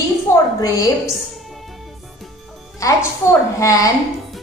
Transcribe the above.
G for grapes, H for hen,